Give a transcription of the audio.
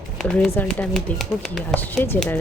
রেজাল্টটা আমি দেখবো কী আসছে, যেটা।